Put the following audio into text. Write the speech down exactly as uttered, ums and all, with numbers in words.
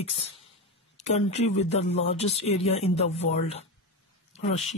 Six. Country with the largest area in the world, Russia.